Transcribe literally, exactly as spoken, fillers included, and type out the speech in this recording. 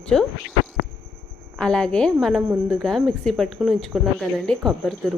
అలాగే మనం ముందుగా మిక్సీ పట్టుకుని ఉంచుకున్నాం కదండి కొబ్బరి తురుము.